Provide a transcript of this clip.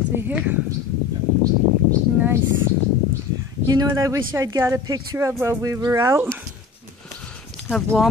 See here? Nice. You know what I wish I'd got a picture of while we were out? Of Wall.